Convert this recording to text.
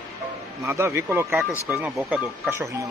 Nada a ver colocar aquelas coisas na boca do cachorrinho.